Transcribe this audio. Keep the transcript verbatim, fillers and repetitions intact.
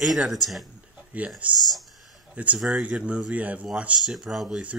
eight out of ten. Yes. It's a very good movie. I've watched it probably three.